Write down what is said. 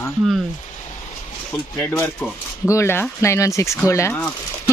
Full thread work. గోల్డా? 916 గోల్డా?